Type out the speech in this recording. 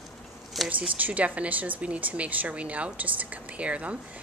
There's these two definitions we need to make sure we know just to compare them.